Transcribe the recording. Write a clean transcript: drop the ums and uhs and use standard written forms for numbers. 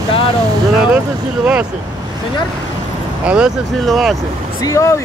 Claro. Pero a veces sí lo hace. Señor. A veces sí lo hace. Sí, obvio.